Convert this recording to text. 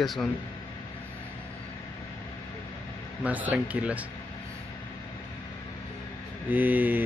Son más tranquilas. Y